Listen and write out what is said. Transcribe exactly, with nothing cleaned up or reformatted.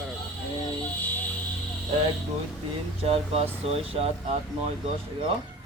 এই এক, দুই, তিন, চার, পাঁচ, ছয়, সাত, আট, নয়, দশ, এগারো।